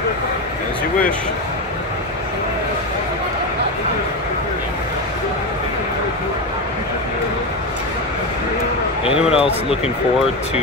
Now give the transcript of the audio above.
As you wish. Anyone else looking forward to